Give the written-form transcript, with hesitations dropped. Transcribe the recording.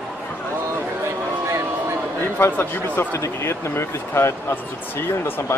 Ebenfalls hat Ubisoft integriert eine Möglichkeit, also zu zielen, dass man bei